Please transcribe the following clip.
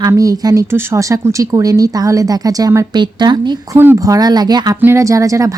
আমি এখানে একটু শশা কুচি করে নিই, তাহলে দেখা যায় আমার পেটটা অনেকক্ষণ ভরা লাগে। আপনারা যারা যারা